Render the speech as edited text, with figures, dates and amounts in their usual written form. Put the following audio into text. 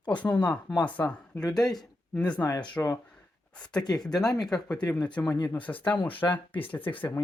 Основна маса людей не знає, що в таких динаміках потрібно цю магнітну систему ще після цих всіх.